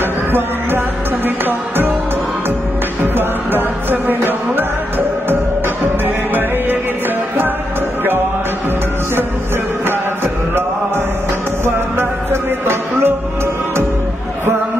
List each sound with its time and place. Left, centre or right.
0.0 s music: right
3.0 s music: right
9.8 s music: right
11.6 s music: right